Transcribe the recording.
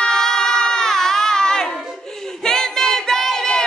Hit me, baby.